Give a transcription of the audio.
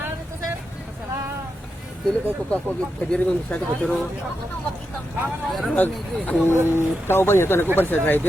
Dili kay ko kako kadiri man masyado ko, pero ang kauban niya to nag-uban sa driver.